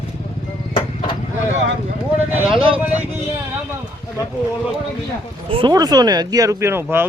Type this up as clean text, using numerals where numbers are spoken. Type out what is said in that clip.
1611 રૂપિયાનો ભાવ.